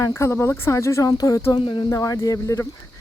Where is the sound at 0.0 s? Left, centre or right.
Left.